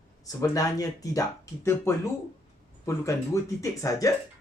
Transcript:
Sebenarnya tidak. Kita perlukan dua titik saja.